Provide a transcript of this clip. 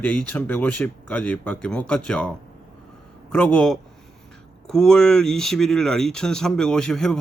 2150까지 밖에 못 갔죠. 그리고 9월 21일 날 2350